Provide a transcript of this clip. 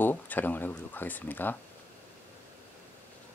촬영을 해보도록 하겠습니다.